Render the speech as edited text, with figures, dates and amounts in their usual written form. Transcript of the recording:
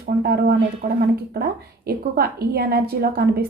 ఉంటారు అనేది కూడా మనకి ఇక్కడ ఎక్కువగా ఈ ఎనర్జీలో కనిపిస్తుంది.